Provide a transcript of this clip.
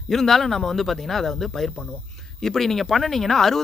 இருந்தாலும் நம்ம வந்து பார்த்திங்கன்னா அதை வந்து பயிர் பண்ணுவோம். இப்படி நீங்கள் பண்ணினீங்கன்னா 60